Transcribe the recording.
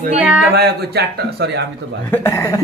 তিনটা ভাই, চারটা, সরি আমি তো ভাই।